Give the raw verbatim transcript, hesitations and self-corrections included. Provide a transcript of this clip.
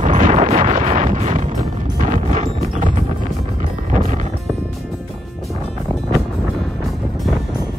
(no speech)